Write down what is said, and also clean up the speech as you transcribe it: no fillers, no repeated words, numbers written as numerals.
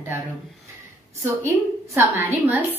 అంటారు. So in some animals